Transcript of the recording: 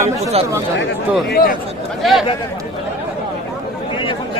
75।